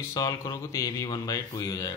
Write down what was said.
Solve करोगे तो ये भी 1/2 ही हो जाएगा।